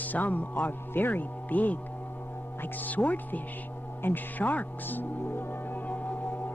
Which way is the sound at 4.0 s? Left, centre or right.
Left.